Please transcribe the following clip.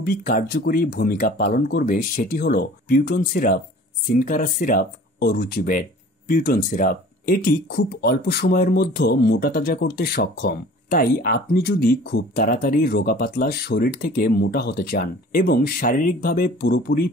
খুবই কার্যকরী ভূমিকা পালন করবে সেটি হলো পিউটন সিরাপ, সিনকারা সিরাপ ও রুচিবেট। পিউটন সিরাপ এটি খুব অল্প সময়ের মধ্যে মোটা তাজা করতে সক্ষম। তাই আপনি যদি খুব তাড়াতাড়ি রোগা পাতলা শরীর থেকে মোটা হতে চান এবং শারীরিকভাবে পুরোপুরি